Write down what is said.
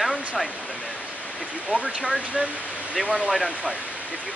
Downside to them is, if you overcharge them, they want to light on fire. If you